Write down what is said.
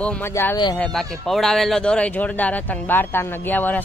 બહુ મજા આવે છે. બાકી પવડાવેલો દોરો જોરદાર હતો ને 12 તારના ગયા વર્ષ.